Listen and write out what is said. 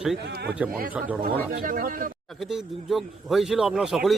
হচ্ছে মানুষ, জনগণ আছে। প্রাকৃতিক দুর্যোগ হয়েছিল, আপনারা সকলেই।